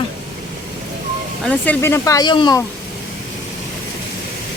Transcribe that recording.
Anong silbi ng payong mo?